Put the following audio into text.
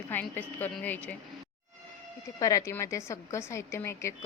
Fine paste करून घ्यायचे. इथे परातीमध्ये सगळं साहित्य मी एक एक.